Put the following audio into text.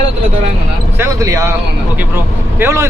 சேலத்தில் தராங்கண்ணா. சேலத்துலையா? ஆமாண்ணா. Okay bro, எவ்வளோ?